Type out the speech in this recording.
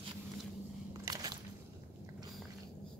(no speech)